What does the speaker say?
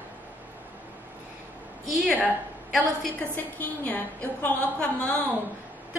E ela fica sequinha. Eu coloco a mão.